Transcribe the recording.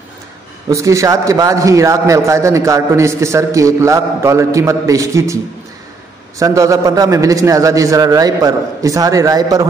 उसकी इशाअत के बाद ही इराक में अलकायदा ने कार्टूनिस्ट के सर की $1 लाख कीमत पेश की थी। सन 2015 में विलिक्स ने आज़ादी इजहार राय पर।